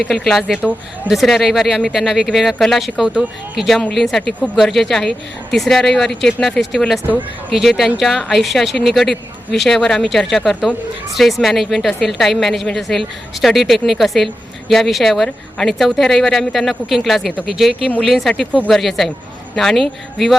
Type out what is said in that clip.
Class देतो. दुसऱ्या रविवारी आम्ही त्यांना वेगवेगळ्या कला शिकवतो की ज्या मुलींसाठी खूप गरजेच्या आहे. तिसऱ्या रविवारी चेतना फेस्टिवल असतो की जे त्यांच्या आयुष्याशी निगडीत विषयावर आम्ही चर्चा करतो. स्ट्रेस मॅनेजमेंट असेल, टाईम मॅनेजमेंट असेल, स्टडी टेक्निक असेल या विषयावर. आणि चौथ्या रविवारी आम्ही त्यांना कुकिंग क्लास घेतो की जे की मुलींसाठी खूप गरजेचं आहे. आणि विवाह.